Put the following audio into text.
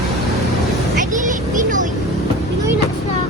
Ay, dili, Pinoy. Pinoy na siya.